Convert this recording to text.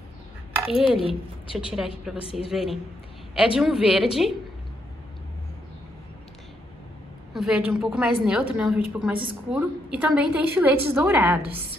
Ele, deixa eu tirar aqui pra vocês verem, é de um verde um pouco mais neutro, né? Um verde um pouco mais escuro. E também tem filetes dourados.